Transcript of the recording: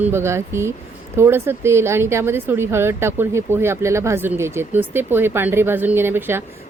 बघा की थोडंसं तेल आणि त्यामध्ये थोडी हळद टाकून हे पोहे आपल्याला भाजून घ्यायचे आहेत. नुसते पोहे पांढरे भाजून घेण्यापेक्षा.